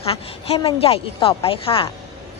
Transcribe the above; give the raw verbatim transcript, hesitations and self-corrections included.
คะ ให้มันใหญ่อีกต่อไปค่ะ